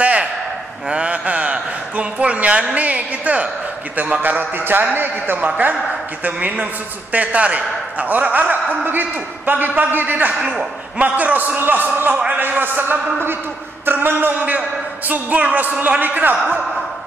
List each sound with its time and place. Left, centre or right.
0.0 s a sound: right
3.9 s a man's voice: right
6.2 s a man's voice: right
10.3 s a man's voice: centre
11.0 s a man's voice: right